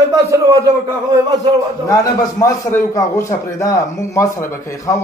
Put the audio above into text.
ما سره واده وکړه، هغه ما سره واده. نه نه، بس ما سره یو کا غوسه پرېدا، ما سره به کوي. ښه.